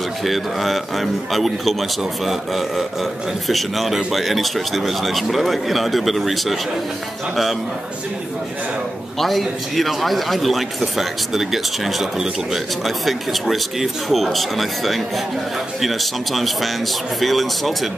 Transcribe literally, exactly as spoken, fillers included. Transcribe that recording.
A kid. I, I'm, I wouldn't call myself a, a, a, an aficionado by any stretch of the imagination, but I like, you know, I do a bit of research. Um, I, you know, I, I like the fact that it gets changed up a little bit. I think it's risky, of course, and I think, you know, sometimes fans feel insulted.